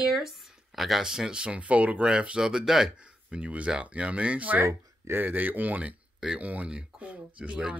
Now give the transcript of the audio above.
Years. I got sent some photographs the other day when you was out. You know what I mean? Word. So, yeah, they on it. They on you. Cool. Just letting